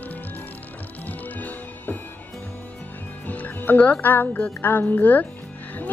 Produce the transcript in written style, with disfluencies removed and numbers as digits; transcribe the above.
Angguk, angguk, angguk.